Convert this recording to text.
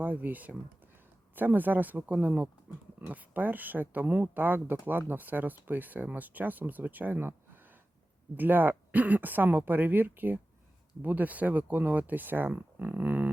8. Це ми зараз виконуємо вперше, тому так докладно все розписуємо. З часом, звичайно, для самоперевірки буде все виконуватися.